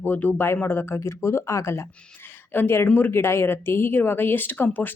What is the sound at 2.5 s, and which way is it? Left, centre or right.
Speech, left.